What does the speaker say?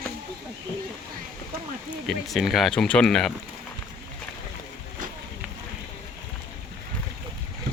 เป็นสินค้าชุมชนนะครับ